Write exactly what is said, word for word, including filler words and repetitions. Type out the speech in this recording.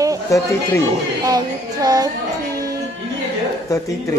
Thirty-three. And thirty. Thirty-three.